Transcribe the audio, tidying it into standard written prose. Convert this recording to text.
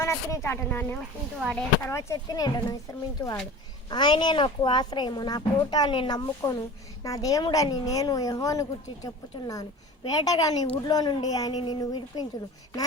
మహోన్నతుని చాటున నివసించువాడే సర్వశక్తి నిండును విశ్రమించువాడు. ఆయనే నాకు ఆశ్రయము, నా కోట, నేను నమ్ముకొను నా దేవుడని నేను యెహోవాను గురించి చెప్పుచున్నాను. వేటగాని ఊర్లో నుండి ఆయన నిన్ను విడిపించును. నా.